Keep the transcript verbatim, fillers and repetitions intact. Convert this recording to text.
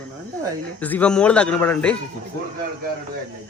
സിവ മോള് ഇതാക്കണ ഇവിടെ ഉണ്ട്.